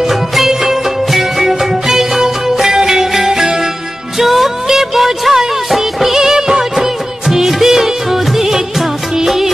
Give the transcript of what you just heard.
চোখকে বোঝায় সে কি বোঝে, এদিক ওদিক তাকিয়ে।